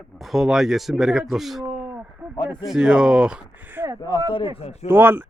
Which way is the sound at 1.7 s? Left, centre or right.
Right.